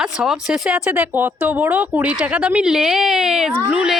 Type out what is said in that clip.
আর সব শেষে আছে দেখ কত বড় 20 টাকা দামি লেস, ব্লু।